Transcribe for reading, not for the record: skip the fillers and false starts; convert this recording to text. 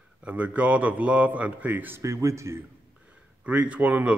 And the God of love and peace be with you. Greet one another.